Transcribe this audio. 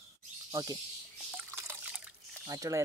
Okay, മറ്റുള്ള.